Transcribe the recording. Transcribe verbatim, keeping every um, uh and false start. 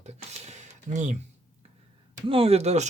Ні. Ну, від